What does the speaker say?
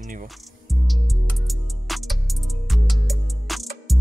Niveau.